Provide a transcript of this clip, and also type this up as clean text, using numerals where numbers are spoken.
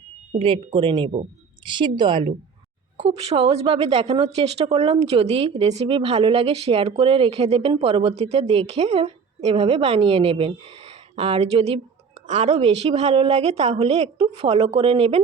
Great করে নেব সিদ্ধ আলু। খুব সহজভাবে দেখানোর চেষ্টা করলাম। যদি রেসিপি ভালো লাগে শেয়ার করে রেখে দেবেন, পরবর্তীতে দেখে এভাবে বানিয়ে নেবেন। আর যদি আরও বেশি ভালো লাগে তাহলে একটু ফলো করে নেবেন।